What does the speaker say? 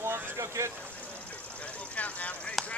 Let's go, kid. Full count now.